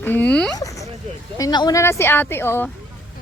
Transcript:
Hmm? Ay, nauna na si ate, oh.